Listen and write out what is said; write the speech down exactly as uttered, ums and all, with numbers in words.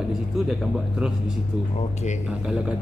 Di situ, dia akan buat terus di situ. Okey. Ha, kalau kata